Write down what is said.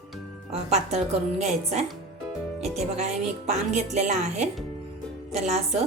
पातळ करून घ्यायचं आहे. इथे बघा, मी एक पान घेतलेलं आहे, त्याला असं.